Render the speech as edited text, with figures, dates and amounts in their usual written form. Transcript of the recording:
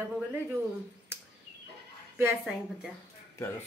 କଣ କହିଲେ, ଯୋଉ ପିଆଜ ସାଇଁ ଭଜା। ପିଆଜ।